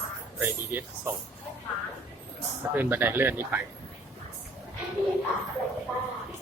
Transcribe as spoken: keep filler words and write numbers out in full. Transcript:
ไป บี ที เอส อโศก ก็ขึ้นบันไดเลื่อนนี้ไป